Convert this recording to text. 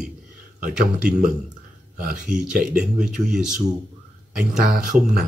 Ở trong tin mừng, khi chạy đến với Chúa Giêsu, anh ta không nằng.